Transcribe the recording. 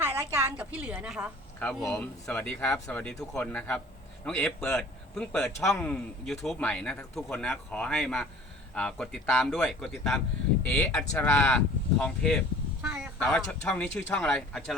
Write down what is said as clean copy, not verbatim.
ถ่ายรายการกับพี่เหลือนะคะ ครับผม สวัสดีครับ สวัสดีทุกคนนะครับ น้องเอเพิ่งเปิดช่อง YouTube ใหม่นะทุกคนนะ ขอให้มากดติดตามด้วย กดติดตามเออัชราทองเทพ ใช่ค่ะ แต่ว่าช่องนี้ชื่อช่องอะไรอัช